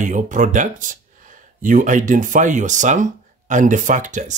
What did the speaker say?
Your product, you identify your sum and the factors.